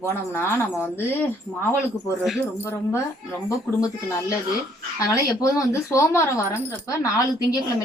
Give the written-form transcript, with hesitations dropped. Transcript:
போனோம்னா நம்ம வந்து மாவிளக்கு போடுறது ரொம்ப ரொம்ப ரொம்ப குடும்பத்துக்கு நல்லது. அதனால எப்போதும் வந்து சோமவாரம் வரங்கிறப்ப 4 திங்கட்கிழமை.